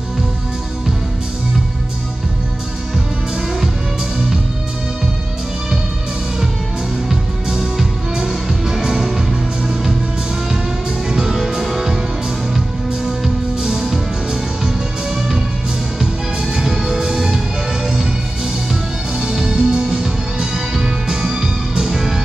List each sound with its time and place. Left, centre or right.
7.1 s music: centre
11.1 s music: centre
19.1 s music: centre